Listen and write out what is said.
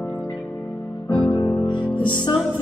There's something.